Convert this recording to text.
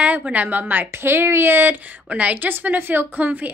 When I'm on my period, when I just want to feel comfy.